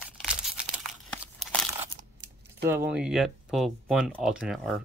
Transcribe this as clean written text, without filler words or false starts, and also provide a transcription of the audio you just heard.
Still have only yet pulled one alternate art.